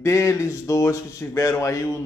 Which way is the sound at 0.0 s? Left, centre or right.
Left.